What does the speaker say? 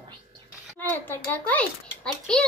Это готовить.